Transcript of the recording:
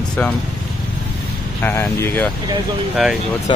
Some, and you go. Hi, what's up?